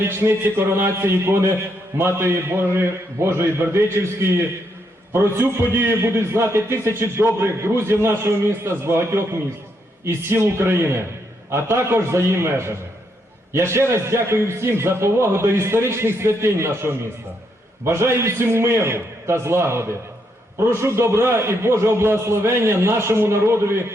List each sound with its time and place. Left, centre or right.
0.0 s a man's voice: right